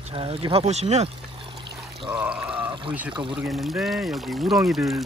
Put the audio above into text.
자, 여기 봐보시면 보이실까 모르겠는데 여기 우렁이들.